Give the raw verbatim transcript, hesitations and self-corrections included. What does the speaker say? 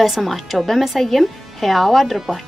በስማቸው በመሰየም ሕያው አድርጓቸዋል።